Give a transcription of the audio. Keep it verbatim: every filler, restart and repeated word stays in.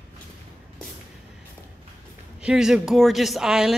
Here's a gorgeous island.